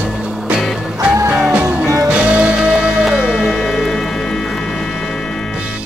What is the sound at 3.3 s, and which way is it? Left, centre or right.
Music, centre.